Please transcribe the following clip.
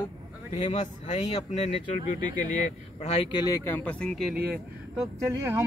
Famous है ही अपने natural beauty के लिए, पढ़ाई के लिए, कैंपसिंग के लिए। तो चलिए हम।